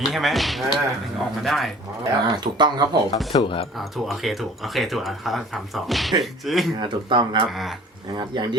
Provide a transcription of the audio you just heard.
นี่ใช่ไหม อ่า ถึงออกมาได้ แล้ว ถูกต้องครับผม ถูกครับ ถูกโอเคถูกโอเคถูกอ่ะครับ3-2 จริง ถูกต้องครับ อ่า นะครับอย่าง